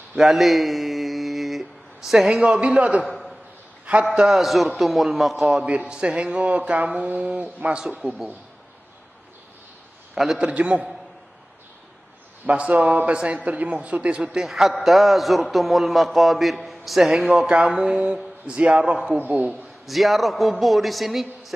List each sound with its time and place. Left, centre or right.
0.2 s mantra: centre
2.0 s speech: centre
2.6 s speech: right
4.1 s a man's voice: centre
5.7 s a man's voice: right
10.1 s speech: centre
10.5 s speech: right
12.4 s speech: right
14.4 s a man's voice: centre; by 18.9 s right
19.1 s a man's voice: right
19.9 s a man's voice: centre